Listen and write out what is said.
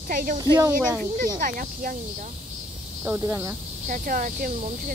자, 이제부터 얘는 귀여운 고양이, 흰둥이가 아니라 귀양입니다. 저 어디 가냐? 자, 제가 지금 멈추겠습니다.